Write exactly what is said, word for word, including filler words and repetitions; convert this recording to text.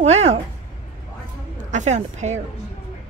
Wow. I found a pair.